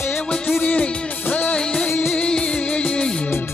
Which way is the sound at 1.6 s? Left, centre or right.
Left.